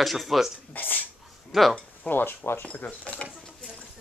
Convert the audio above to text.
Extra foot. No. Hold on, watch. Watch. Like this.